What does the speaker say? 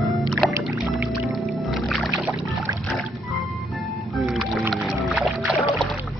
Widih.